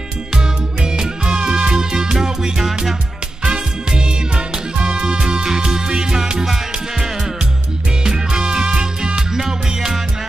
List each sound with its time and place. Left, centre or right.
0.4 s music: right
5.2 s music: right
8.3 s music: right
9.3 s music: centre